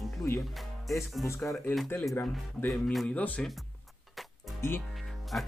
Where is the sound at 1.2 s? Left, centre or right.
Left.